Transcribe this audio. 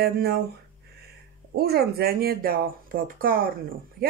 Mną urządzenie do popcornu. Ja